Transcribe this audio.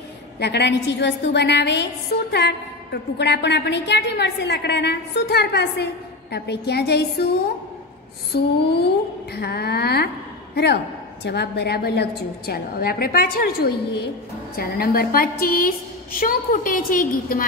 લાકડાની ચીજ વસ્તુ બનાવે સુથાર. તો ટુકડા પણ આપણને ક્યાંથી મળશે લાકડાના? સુથાર પાસે. તો આપણે ક્યાં જઈશું? સુથાર. જવાબ બરાબર લખજો. ચાલો, હવે આપણે પાછળ જોઈએ. ચાલો, નંબર 25, શું ખૂટે છે ગીતમાં?